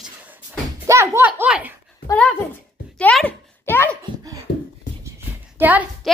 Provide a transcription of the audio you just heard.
Dad, what? What? What happened? Dad? Dad? Dad? Dad?